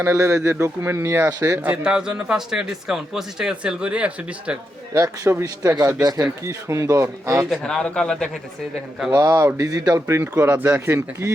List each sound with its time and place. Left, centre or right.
0.0 s speech: right
1.6 s a man's voice: centre
4.9 s speech: right
6.0 s speech: right
6.4 s speech: right
7.6 s speech: centre
9.0 s speech: right
10.1 s speech: right